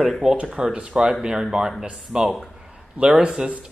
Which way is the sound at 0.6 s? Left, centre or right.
Right.